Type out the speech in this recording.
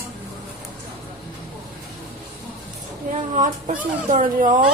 मेरा हाथ पर से उतर जाओ।